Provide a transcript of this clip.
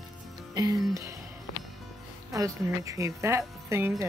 And I was going to retrieve that thing that